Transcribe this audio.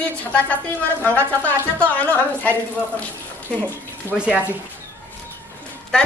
ছাতা ছাতি মানে ভাঙা ছাতা আছে তো আনো, আমি সারিয়ে দিব এখন। বসে আছি।